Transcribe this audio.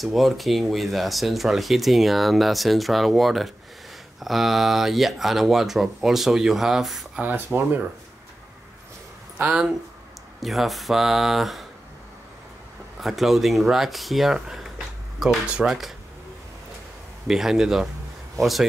Working with a central heating and a central water. Yeah, and a wardrobe. Also, you have a small mirror, and you have a clothing rack here, coats rack behind the door. Also.